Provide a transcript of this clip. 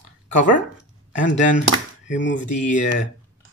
Cover, and then remove the